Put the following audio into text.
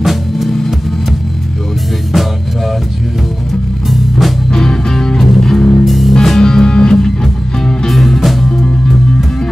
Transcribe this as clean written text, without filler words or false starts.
Go take my car too.